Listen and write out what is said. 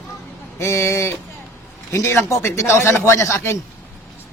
Eh, hindi lang po 50,000 nakuha niya sa akin.